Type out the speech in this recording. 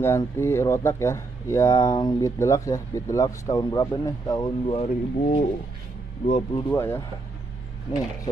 Ganti rotak ya, yang Beat Deluxe ya. Beat Deluxe tahun berapa nih? Tahun 2022 ya. Nih.